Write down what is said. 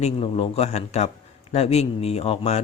นิ่งหลงหลงก็หันกลับและวิ่งหนีออกมา